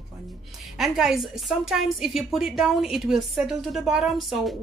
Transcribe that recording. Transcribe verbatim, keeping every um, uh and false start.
On you. And guys, sometimes if you put it down, it will settle to the bottom. So.